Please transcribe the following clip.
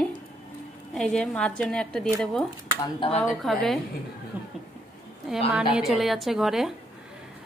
এই যে মার জন্য একটা দিয়ে দেবো, মাও খাবে। মা নিয়ে চলে যাচ্ছে ঘরে।